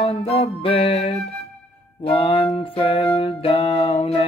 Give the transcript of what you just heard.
On the bed. One fell down.